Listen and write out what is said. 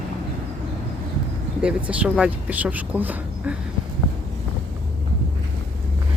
Дивиться, що Владик пішов в школу.